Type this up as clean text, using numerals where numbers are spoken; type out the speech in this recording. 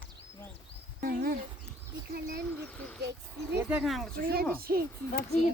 Bir kalem getireceksiniz. Yedek hangisi şu mu? Buraya bir şey çizeceğiz.